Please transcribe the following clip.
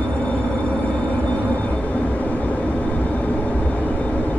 (no speech)